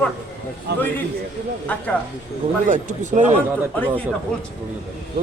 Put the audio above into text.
তৈরির একটা মানে অনেকে এটা বলছে।